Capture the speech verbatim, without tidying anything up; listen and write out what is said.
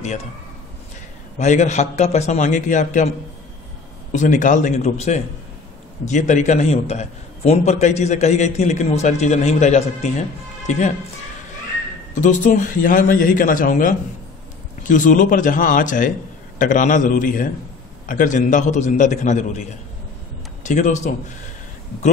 दिया था। भाई अगर हक का पैसा मांगे कि आप क्या उसे निकाल देंगे ग्रुप से? ये तरीका नहीं होता है। फ़ोन पर कई चीज़ें कही गई थी लेकिन वो सारी चीज़ें नहीं बताई जा सकती हैं, ठीक है। तो दोस्तों यहाँ मैं यही कहना चाहूँगा कि उसूलों पर जहाँ आँच आए टकराना ज़रूरी है, अगर ज़िंदा हो तो ज़िंदा दिखना ज़रूरी है, ठीक है दोस्तों। ग्रुप।